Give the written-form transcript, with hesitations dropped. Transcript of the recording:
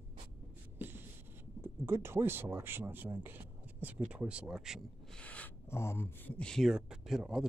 Good toy selection, I think. I think that's a good toy selection. Here compared to other